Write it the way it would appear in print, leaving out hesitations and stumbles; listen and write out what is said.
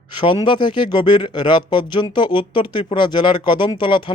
সন্ধ্যা থেকে গভীর রাত পর্যন্ত উত্তর ত্রিপুরা জেলার কদমতলা থানা।